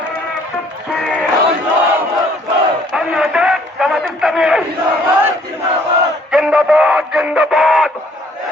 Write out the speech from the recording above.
বাংলাদেশ জামায়াতে ইসলামী জিন্দাবাদ, জিন্দাবাদ।